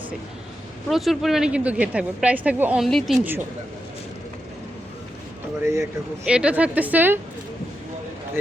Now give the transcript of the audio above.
প্রচুর পরিমাণে কিন্তু ঘের থাকবে। প্রাইস থাকবে অনলি 300। আবার এই একটা খুব এটা থাকতেছে।